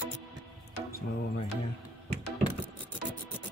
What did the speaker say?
There's another one right here.